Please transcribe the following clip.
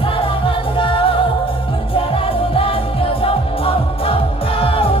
사랑한다고 문자라도 남겨줘. Oh, oh, oh.